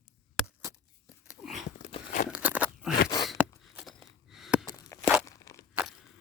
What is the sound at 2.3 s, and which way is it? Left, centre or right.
Crunch, centre.